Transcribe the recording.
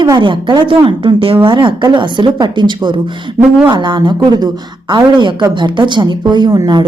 వారి అక్కలతో అంటుంటే వారి అక్కలు అసలు పట్టించుకోరు. నువ్వు అలా అనకూడదు, ఆవిడ యొక్క భర్త చనిపోయి ఉన్నాడు.